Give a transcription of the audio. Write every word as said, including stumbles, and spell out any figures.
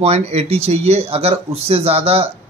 Point eighty चाहिए। अगर उससे ज़्यादा।